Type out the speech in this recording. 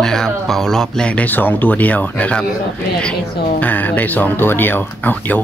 นะครับ เป่ารอบแรกได้สองตัวเดียวนะครับ รอบแรกได้สอง ได้สองตัวเดียว เอา เดี๋ยว